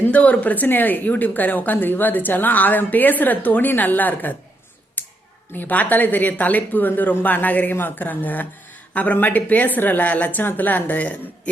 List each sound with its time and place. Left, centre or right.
0.0 s a woman's voice: left
5.0 s a sound: left
5.5 s a woman's voice: left